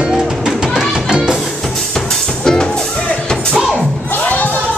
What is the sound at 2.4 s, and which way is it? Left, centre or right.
Music, centre.